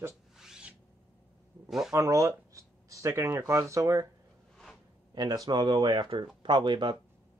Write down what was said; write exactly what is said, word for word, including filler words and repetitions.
Just unroll it, stick it in your closet somewhere, and that smell will go away after probably about.